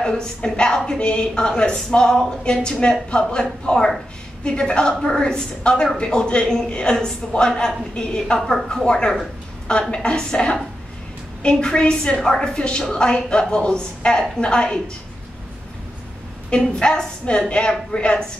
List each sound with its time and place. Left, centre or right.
0.0 s a woman's voice: centre
8.4 s speech: centre
8.8 s a woman's voice: centre
16.7 s a woman's voice: centre